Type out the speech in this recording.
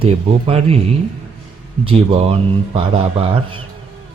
দেব পারি জীবন পারাবার।